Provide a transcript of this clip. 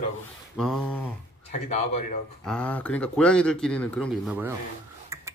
아, 자기 나와바리라고. 아, 그러니까 고양이들끼리는 그런 게 있나 봐요. 네.